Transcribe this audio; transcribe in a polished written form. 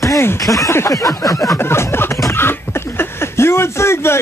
Pink. You would think that.